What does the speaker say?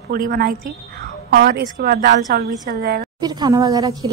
पूड़ी बनाई थी और इसके बाद दाल चावल भी चल जाएगा। फिर खाना वगैरह खिला।